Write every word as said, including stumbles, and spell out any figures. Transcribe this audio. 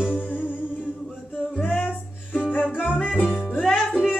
But the rest have gone and left you.